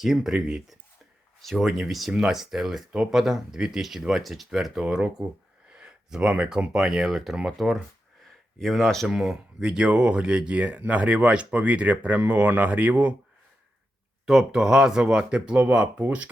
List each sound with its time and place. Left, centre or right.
0.0 s speech: centre
14.3 s speech: centre